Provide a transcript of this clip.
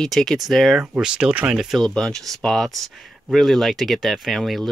Tickets there. We're still trying to fill a bunch of spots. Really like to get that family a little.